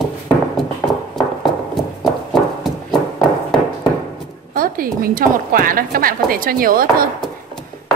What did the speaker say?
Ớt thì mình cho một quả thôi, các bạn có thể cho nhiều ớt hơn.